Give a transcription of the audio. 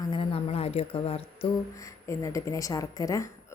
അങ്ങനെ നമ്മൾ അരിയൊക്കെ വറുത്തു. എന്നിട്ട് പിന്നെ ശർക്കര.